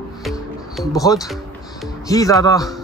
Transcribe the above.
बहुत ही ज़्यादा।